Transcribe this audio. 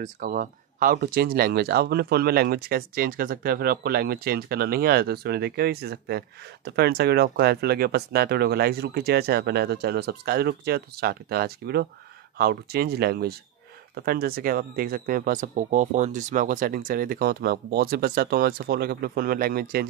सिखाऊंगा how to change language. आप अपने फ़ोन में लैंग्वेज कैसे चेंज कर सकते हैं, फिर आपको लैंग्वेज चेंज करना नहीं आया तो इसमें देख के सीख सकते हैं। तो फ्रेंड्स अगर वीडियो आपको हेल्पफुल लगे, पसंद आए तो वीडियो को लाइक जरूर कीजिएगा, चैनल पर नए तो चैनल सब्सक्राइब जरूर कीजिएगा। तो स्टार्ट करते हैं आज की video how to change language. तो फ्रेंड्स जैसे कि आप देख सकते हैं मेरे पास पोको फ़ोन, जिसमें आपको सेटिंग से दिखाऊँ तो मैं आपको बहुत से बताता हूँ, ऐसे फॉलो करके अपने फ़ोन में लैंग्वेज चेंज।